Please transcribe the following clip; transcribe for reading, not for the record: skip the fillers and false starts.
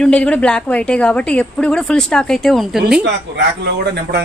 ఉండేది కూడా బ్లాక్ వైటే కాబట్టి ఎప్పుడు కూడా ఫుల్ స్టాక్ అయితే ఉంటుంది. స్టాక్ ర్యాక్ లో కూడా నింపడానికి.